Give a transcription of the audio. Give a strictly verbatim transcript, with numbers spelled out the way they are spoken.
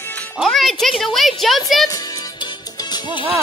All right, take it away, Joseph.